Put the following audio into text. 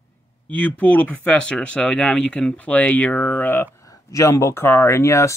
You pulled a professor, so now you can play your jumbo card. And yes,